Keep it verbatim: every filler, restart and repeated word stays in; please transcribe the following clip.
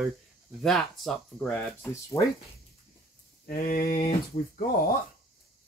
That's up for grabs this week. And we've got